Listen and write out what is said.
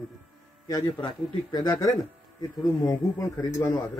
કે આ જે પ્રાકૃતિક પેદા કરે ને એ થોડું મોંઘું પણ ખરીદવાનો આગ્રહ.